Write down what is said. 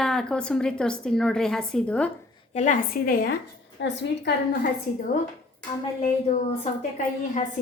ಕೋಸಂಬರಿ ತೋರಿಸ್ತೀನಿ ನೋಡ್ರಿ. ಹಸಿದು ಎಲ್ಲ ಹಸಿದೆಯಾ, ಸ್ವೀಟ್ ಕಾರ್ನು ಹಸಿದು, ಆಮೇಲೆ ಇದು ಸೌತೆಕಾಯಿ ಹಸಿ.